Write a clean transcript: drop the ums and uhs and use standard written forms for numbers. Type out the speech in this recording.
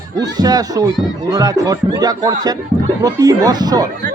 উৎসাহের সহিত ওনারা ছট পূজা করছেন প্রতি বৎসর।